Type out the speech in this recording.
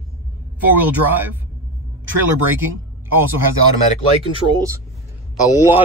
Four-wheel drive, trailer braking, also has the automatic light controls. A lot